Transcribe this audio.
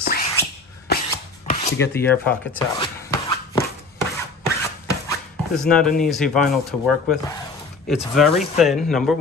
To get the air pockets out. This is not an easy vinyl to work with. It's very thin, number